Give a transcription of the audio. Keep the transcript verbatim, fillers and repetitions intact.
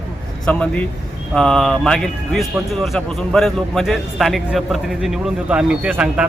संबंधी अ, मागील वीस पंचवीस वर्षापासून बरेच लोक, म्हणजे स्थानिक जे प्रतिनिधी निवडून देतो आम्ही, ते सांगतात.